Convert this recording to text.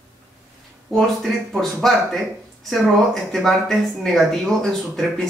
Wall Street, por su parte, cerró este martes negativo en sus tres principales.